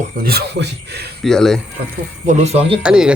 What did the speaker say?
ตัวนี้โอ้ย เปียเลย บ่หลุดสอง อันนี้ก็